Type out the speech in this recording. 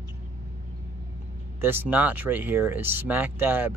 This notch right here is smack dab